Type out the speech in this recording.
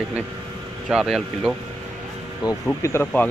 देख लें 4 रियाल किलो। तो फ्रूट की तरफ आ।